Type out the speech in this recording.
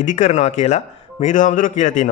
ඉදි කරනවා කියලා මිහිඳු හාමුදුරුවෝ කියලා තියෙනවා.